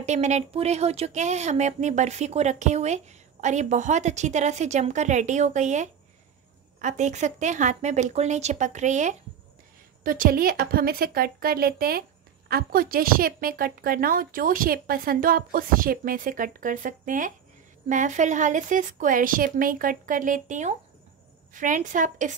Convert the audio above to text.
30 minute पूरे हो चुके हैं हमें अपनी बर्फ़ी को रखे हुए और ये बहुत अच्छी तरह से जमकर रेडी हो गई है। आप देख सकते हैं हाथ में बिल्कुल नहीं चिपक रही है। तो चलिए अब हम इसे कट कर लेते हैं। आपको जिस शेप में कट करना हो, जो शेप पसंद हो, आप उस शेप में इसे कट कर सकते हैं। मैं फ़िलहाल इसे स्क्वायर शेप में ही कट कर लेती हूँ। फ्रेंड्स, आप इस